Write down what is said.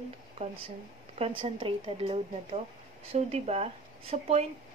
Concentrated load na to. So, di ba, sa point